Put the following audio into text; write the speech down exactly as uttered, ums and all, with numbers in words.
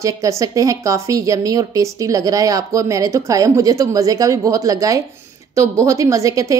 Check कर सकते हैं, काफ़ी यम्मी और टेस्टी लग रहा है आपको। मैंने तो खाया, मुझे तो मज़े का भी बहुत लगा है, तो बहुत ही मज़े के थे।